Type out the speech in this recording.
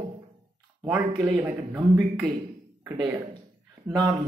வாழ்க்கையில் எனக்கு நம்பிக்கை கிடையாது. நான்.